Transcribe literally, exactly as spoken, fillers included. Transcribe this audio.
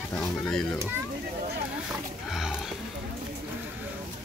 Kita ang Iloilo.